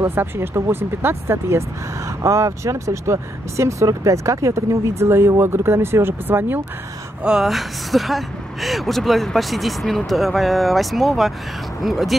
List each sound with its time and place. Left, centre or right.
0.0 s speech: right
2.2 s speech: right
7.2 s speech: centre